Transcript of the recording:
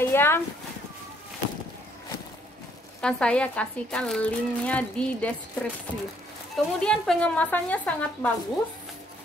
Akan saya kasihkan linknya di deskripsi. Kemudian pengemasannya sangat bagus.